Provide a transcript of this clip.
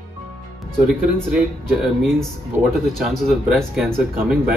So recurrence rate means what are the chances of breast cancer coming back.